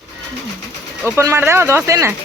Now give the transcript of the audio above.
Open ಮಾಡ್ದೆ ದೋಸ್ತೇನ?